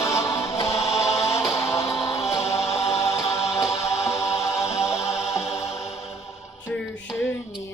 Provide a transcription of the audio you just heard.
只是。